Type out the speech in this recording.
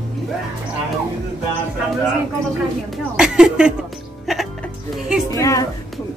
यहाँ।